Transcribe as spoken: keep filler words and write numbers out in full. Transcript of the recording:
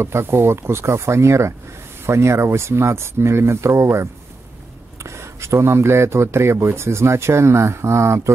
Вот такого вот куска фанеры. Фанера восемнадцатимиллиметровая. Что нам для этого требуется? Изначально, а, то